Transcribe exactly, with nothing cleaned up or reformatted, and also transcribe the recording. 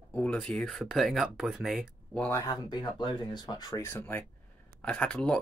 All of you, for putting up with me while I haven't been uploading as much recently. I've had a lot.